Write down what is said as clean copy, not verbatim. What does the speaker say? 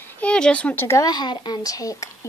You just want to go ahead and take